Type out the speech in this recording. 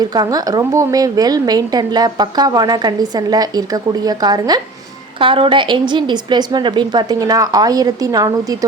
இருக்காங்க. ரொம்பவுமே வெல் மெயின்டெனில் பக்காவான கண்டிஷனில் இருக்கக்கூடிய காருங்க. காரோட என்ஜின் டிஸ்பிளேஸ்மெண்ட் அப்படின்னு பார்த்தீங்கன்னா 1400.